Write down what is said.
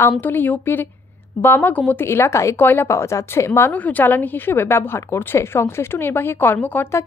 আমতলী ইউপির বামাগোমতি এলাকায় কয়লা পাওয়া যাচ্ছে, মানুষ জ্বালানি হিসেবে ব্যবহার করছে। সংশ্লিষ্ট নির্বাহী কর্মকর্তা।